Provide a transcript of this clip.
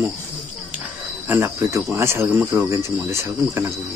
Andakpile duk ong·a, salgimik rogenchim ong·ode salgimikan.